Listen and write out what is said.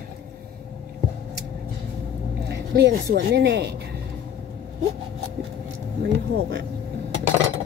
เลี่ยงสวนแน่ๆ มันหกอ่ะ